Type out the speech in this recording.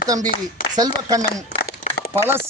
தம்பி செல்வக்கண்ணன் பல.